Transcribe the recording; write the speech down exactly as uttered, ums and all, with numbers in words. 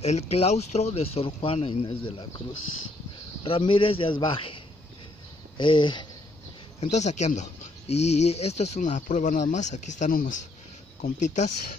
El claustro de Sor Juana Inés de la Cruz Ramírez de Asbaje. Eh, entonces aquí ando. Y esto es una prueba nada más. Aquí están unos compitas.